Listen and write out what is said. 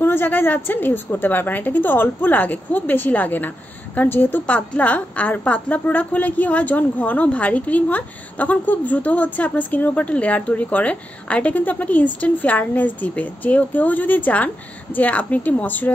কোনো জায়গায় যাচ্ছেন ইউজ করতে পারবেন। এটা কিন্তু অল্প লাগে, খুব বেশি লাগে না, কারণ যেহেতু পাতলা। আর পাতলা প্রোডাক্ট হলে কি হয়, যখন ঘন ভারী ক্রিম হয় তখন খুব দ্রুত হচ্ছে আপনার স্কিনের উপর একটা লেয়ার তৈরি করে। আর এটা কিন্তু আপনাকে ইনস্ট্যান্ট ফেয়ারনেস দিবে। যে কেউ যদি চান যে আপনি একটি ময়শ্চারাইজার।